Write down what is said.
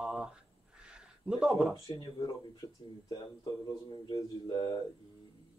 No dobra. Jak Load się nie wyrobi przed initem, to rozumiem, że jest źle i